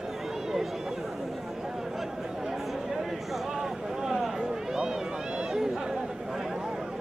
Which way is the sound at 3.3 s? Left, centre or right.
Centre.